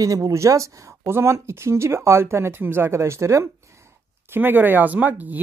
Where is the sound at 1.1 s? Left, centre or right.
Right.